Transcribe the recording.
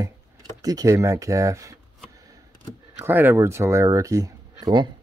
DK Metcalf, Clyde Edwards-Helaire rookie. Cool.